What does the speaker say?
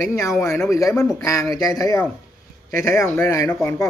Đánh nhau này nó bị gãy mất một càng rồi, chay thấy không? Chay thấy không? Đây này nó còn có.